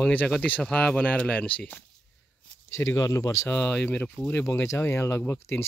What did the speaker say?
बगैँचा कति सफा बनाएर ल्याउनुहोस्, यसरी गर्नुपर्छ। यो मेरो पुरै बगैँचा हो। यहाँ लगभग 3।